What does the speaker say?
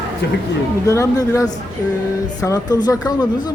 Çok iyi. Bu dönemde biraz sanattan uzak kalmadınız ama.